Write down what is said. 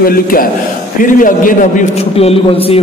Value क्या है, फिर भी अगेन अभी छोटी वैल्यू कौन सी है?